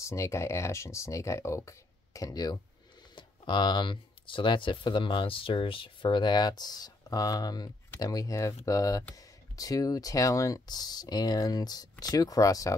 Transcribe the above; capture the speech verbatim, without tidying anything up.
Snake Eye Ash and Snake Eye Oak can do. Um, so that's it for the monsters for that. Um, then we have the two talents and two crossouts.